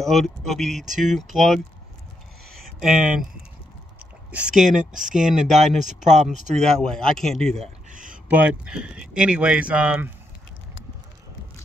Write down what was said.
OBD2 plug and scan and diagnose the problems through that way. I can't do that. But anyways,